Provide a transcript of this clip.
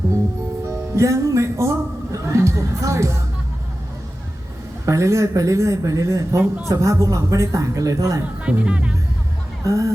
ยังไม่โอ้ ผมเข้าอีกแล้ว ไปเรื่อยๆไปเรื่อยๆไปเรื่อยๆเพราะสภาพพวกเราไม่ได้ต่างกันเลยเท่าไหร่